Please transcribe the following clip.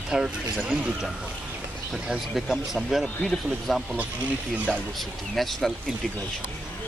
Third is a Hindu temple. So it has become somewhere a beautiful example of unity and diversity, national integration.